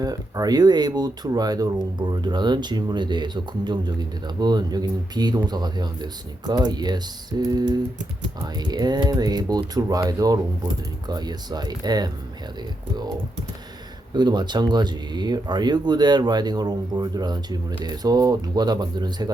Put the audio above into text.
Are you able to ride a longboard? 라는 질문에 대해서 긍정적인 대답은 여기는 비동사가 사용됐으니까 Yes, I am able to ride a longboard니까 Yes, I am 해야 되겠고요. 여기도 마찬가지 Are you good at riding a longboard? 라는 질문에 대해서 누가 다 만드는 세